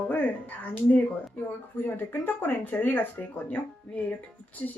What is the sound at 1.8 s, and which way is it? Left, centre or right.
A woman's voice, left.